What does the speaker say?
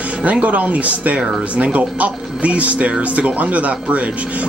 And then go down these stairs, and then go up these stairs to go under that bridge.